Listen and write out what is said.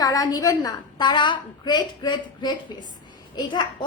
যারা নেবেন না তারা great great great miss. এইটা।